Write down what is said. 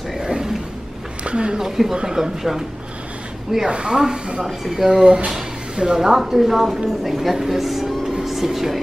Right. Might as well people think I'm drunk. We are off, about to go to the doctor's office and get this situated.